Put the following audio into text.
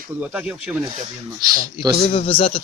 А так я взагалі мене в тебе нема. Так. І коли ви везете.